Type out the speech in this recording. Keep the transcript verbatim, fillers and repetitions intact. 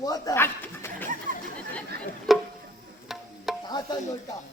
ஓத்தா. தாத்தா சொல்லிட்டா.